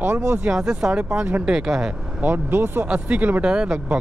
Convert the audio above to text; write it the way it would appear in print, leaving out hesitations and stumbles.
Almost यहाँ से 5.5 घंटे का है और 280 किलोमीटर है लगभग।